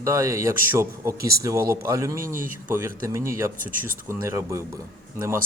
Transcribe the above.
Якщо б окислювало б алюміній, повірте мені, я б цю чистку не робив би. Нема.